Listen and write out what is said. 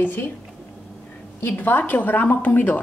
І 2 кг помідор.